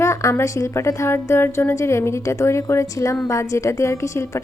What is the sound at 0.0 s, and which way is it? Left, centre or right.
A woman's voice, left.